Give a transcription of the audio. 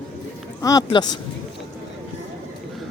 Атляс.